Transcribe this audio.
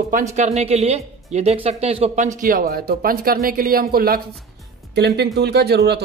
पंच करने के लिए ये देख सकते हैं, इसको पंच किया हुआ है। तो पंच करने के लिए हमको lux clamping tool का जरूरत।